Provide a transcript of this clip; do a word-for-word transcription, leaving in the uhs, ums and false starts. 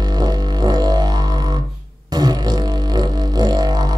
(no speech)